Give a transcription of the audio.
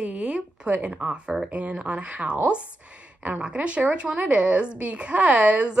Put an offer in on a house, and I'm not going to share which one it is because